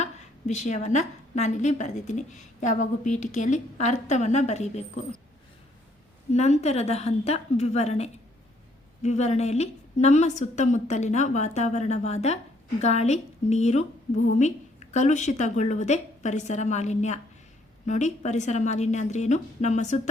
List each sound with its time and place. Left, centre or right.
0.0 s a woman's voice: left
6.3 s a woman's voice: left